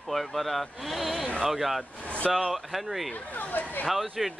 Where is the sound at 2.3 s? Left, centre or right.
Centre.